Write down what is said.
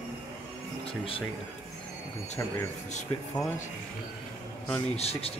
Two-seater, contemporary of the Spitfires. 1960.